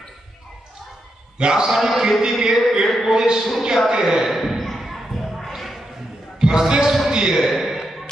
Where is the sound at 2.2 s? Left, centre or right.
Centre.